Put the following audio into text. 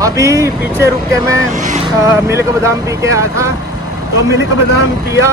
अभी पीछे रुक के मैं मिल्क बादाम पी के आया था, तो मिल्क बादाम पिया।